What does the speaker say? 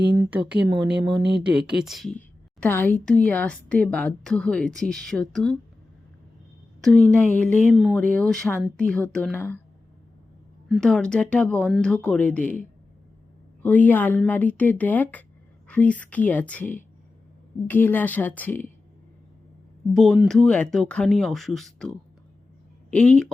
দিন তোকে মনে মনে ডেকেছি, তাই তুই আসতে বাধ্য হয়েছিস সতু। তুই না এলে মরেও শান্তি হতো না। দরজাটা বন্ধ করে দে। ওই আলমারিতে দেখ, হুইস্কি আছে, গেলাস আছে। বন্ধু এতখানি অসুস্থ, এই।